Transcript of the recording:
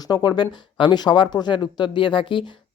করবেন, আমি সবার প্রশ্নের উত্তর দিয়ে থাকি।